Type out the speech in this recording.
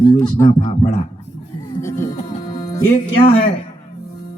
તુવેરના ફાફડા. ये क्या है?